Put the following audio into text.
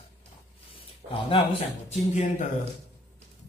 好，那我想我今天的。